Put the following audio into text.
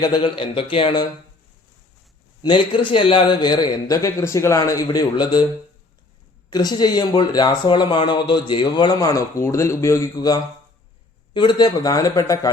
പ്രത്യേകതകൾ എന്തൊക്കെയാണ്? നെൽകൃഷിയല്ലാതെ വേറെ എന്തൊക്കെ കൃഷികളാണ് ഇവിടെ ഉള്ളത്? കൃഷി ചെയ്യുമ്പോൾ രാസവളമാണോ അതോ ജൈവവളമാണോ കൂടുതൽ ഉപയോഗിക്കുക? ഇവിടുത്തെ പ്രധാനപ്പെട്ട